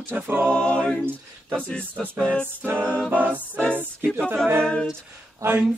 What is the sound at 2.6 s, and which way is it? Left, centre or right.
A capella, right.